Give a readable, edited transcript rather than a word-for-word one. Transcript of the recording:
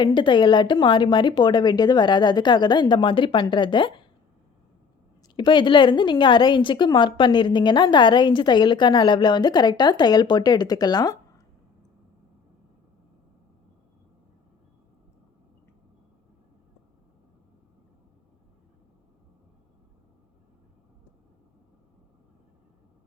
ரெண்டு தையலாட்டு மாறி மாறி போட வேண்டியது வராது. அதுக்காக தான் இந்த மாதிரி பண்ணுறது. இப்போ இதில் இருந்து நீங்கள் அரை இன்ச்சுக்கு மார்க் பண்ணியிருந்தீங்கன்னா அந்த அரை இன்ச்சு தையலுக்கான அளவில் வந்து கரெக்டாக தையல் போட்டு எடுத்துக்கலாம்.